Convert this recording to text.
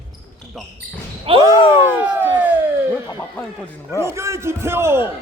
왜 다 막판에 터지는 거야? 목요일 김태용.